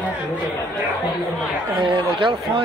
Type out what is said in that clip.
And I gotta find.